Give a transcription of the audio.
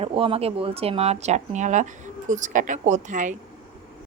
ও আমাকে বলছে, মা চাটনিওয়ালা ফুচকাটা কোথায়?